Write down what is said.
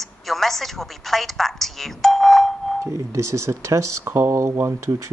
Your message will be played back to you. Okay, this is a test call 1 2 3.